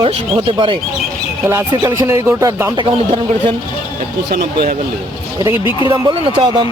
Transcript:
বয়স হতে পারে। তাহলে আজকের কালেকশনের এই গরুটার দামটা কেমন নির্ধারণ করেছেন? 95,000 নেব। এটা কি বিক্রি দাম বললেন না চাওয়া দাম?